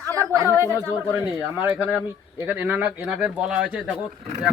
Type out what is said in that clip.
আমি কোনো জোর করিনি। আমার এখানে আমি এখানে এনাকে বলা হয়েছে, দেখো।